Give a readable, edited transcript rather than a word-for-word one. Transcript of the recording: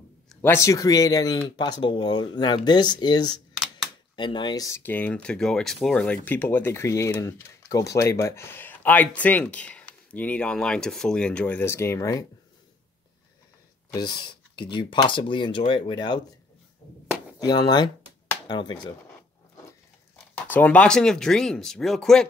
Lets you create any possible world. Now, this is a nice game to go explore. Like, people, what they create and go play. But I think you need online to fully enjoy this game, right? Could you possibly enjoy it without the online? I don't think so. So, unboxing of Dreams, real quick.